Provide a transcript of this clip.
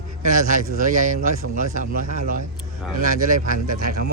ขนาดถ่ายสุสายายัง100 200 300 500 นานๆจะได้พันแต่ถ่ายขม